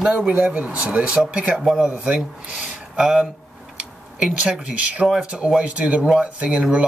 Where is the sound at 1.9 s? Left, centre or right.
Right.